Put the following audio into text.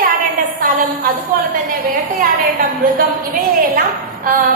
വേട്ടയാടേണ്ട സ്ഥലം, അതുപോലെ തന്നെ വേട്ടയാടേണ്ട മൃഗം, ഇവയെല്ലാം.